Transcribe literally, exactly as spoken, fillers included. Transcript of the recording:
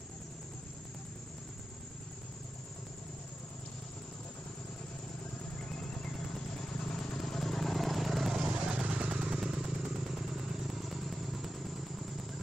(no speech)